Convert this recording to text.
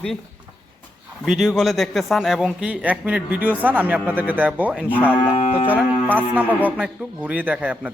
Video কলে দেখতে চান এবং কি 1 মিনিট ভিডিও চান, আমি আপনাদেরকে দেবো ইনশাআল্লাহ। তো চলেন 5 নাম্বার বকনা একটু ঘুরিয়ে দেখাই আপনাদের।